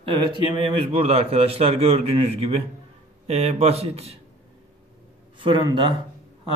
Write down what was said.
Evet, yemeğimiz burada arkadaşlar. Gördüğünüz gibi basit fırında.